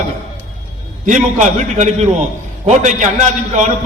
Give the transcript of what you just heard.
திமுக வீட்டுக்கு அனுப்பிடுவோம், கோட்டைக்கு அண்ணா திமுக.